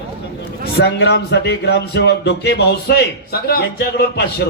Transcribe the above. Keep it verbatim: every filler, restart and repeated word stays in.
संग्रामसाठी ग्रामसेवक डोके भाऊसाहेब संग्राम. यांच्याकडून पाचशे.